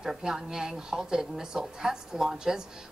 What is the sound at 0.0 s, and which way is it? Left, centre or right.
A woman's voice, centre.